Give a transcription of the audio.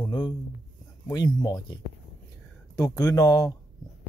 Nữa mỗi im mò chị tôi cứ nó.